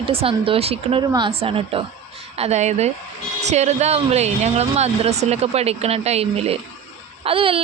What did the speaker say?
സന്തോഷിക്കണ ഒരു മാസമാണ് കേട്ടോ. അതായത് ചെറുതാവുമ്പോഴേ ഞങ്ങൾ മദ്രസിലൊക്കെ പഠിക്കണ ടൈമിൽ അത്.